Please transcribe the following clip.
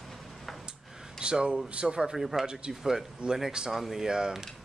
So far for your project, you've put Linux on the